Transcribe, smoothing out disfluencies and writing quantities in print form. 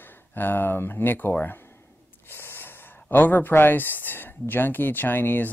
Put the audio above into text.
Nikkor. Overpriced, junky Chinese